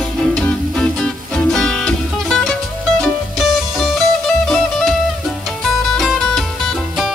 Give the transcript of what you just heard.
(no speech)